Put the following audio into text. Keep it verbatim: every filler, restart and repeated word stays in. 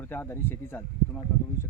त्या आधारित शेती चालते. तुम्हाला बघू शकता.